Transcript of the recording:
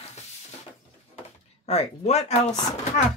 All right, what else?